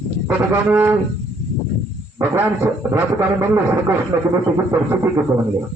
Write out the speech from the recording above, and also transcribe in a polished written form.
त्या ठिकाणी भगवान या ठिकाणी म्हणले श्रीकृष्ण की मी तुझी परिस्थिती घेतो म्हणले.